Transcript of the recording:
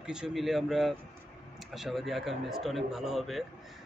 কিছু মিলে আমরা আশাবাদী আগামী ম্যাচটা অনেক ভালো হবে।